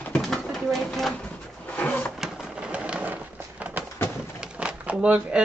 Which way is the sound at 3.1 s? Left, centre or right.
Right.